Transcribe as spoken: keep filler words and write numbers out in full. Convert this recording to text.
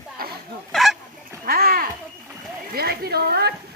হ্যাঁ, VIP road.